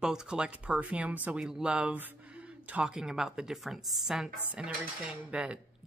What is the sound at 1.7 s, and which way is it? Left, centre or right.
Speech, right.